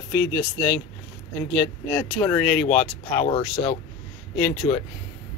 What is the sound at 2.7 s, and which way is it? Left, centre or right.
Speech, left.